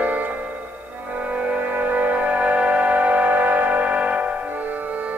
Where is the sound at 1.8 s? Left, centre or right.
Right.